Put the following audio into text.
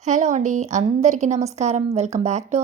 Hello అండి, అందరికీ నమస్కారం. Welcome back to